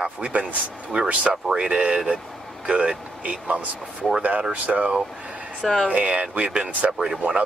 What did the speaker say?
We were separated a good 8 months before that or so. And we had been separated one